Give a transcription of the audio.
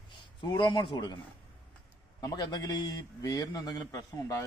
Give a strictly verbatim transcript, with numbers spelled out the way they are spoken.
Pseudomonas കൊടുക്കുന്നത്. നമുക്ക് എന്തെങ്കിലും ഈ വേരിന് എന്തെങ്കിലും പ്രശ്നം ഉണ്ടായ.